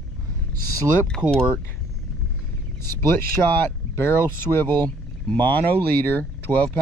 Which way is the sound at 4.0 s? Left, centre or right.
Left.